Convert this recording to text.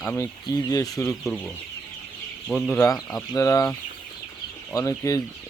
আমি কি দিয়ে শুরু করব। বন্ধুরা, আপনারা অনেকেই